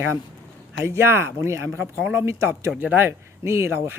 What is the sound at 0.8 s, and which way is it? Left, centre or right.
Speech, right.